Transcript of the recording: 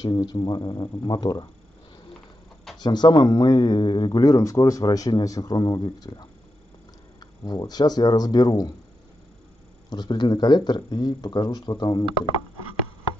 Мотора. Тем самым мы регулируем скорость вращения асинхронного двигателя. Вот. Сейчас я разберу распределительный коллектор и покажу, что там внутри.